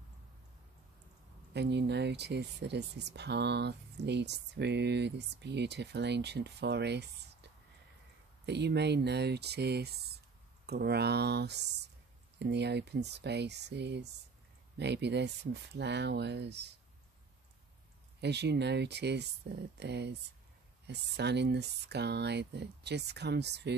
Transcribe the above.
And you notice that as this path leads through this beautiful ancient forest, that you may notice grass in the open spaces. Maybe there's some flowers. As you notice that there's a sun in the sky that just comes through.